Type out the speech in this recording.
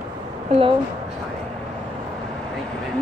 Hello. Thank you, man.